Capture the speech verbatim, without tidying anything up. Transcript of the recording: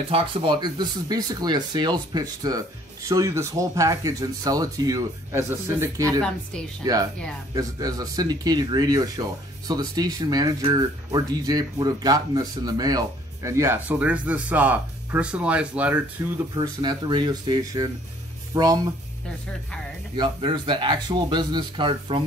It talks about, this is basically a sales pitch to show you this whole package and sell it to you as a syndicated F M station. Yeah, Yeah. As, as a syndicated radio show. So the station manager or D J would have gotten this in the mail. And yeah, so there's this uh, personalized letter to the person at the radio station from... There's her card. Yep, there's the actual business card from